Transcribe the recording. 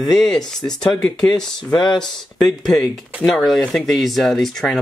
This Togekiss versus Big Pig. Not really, I think these trainer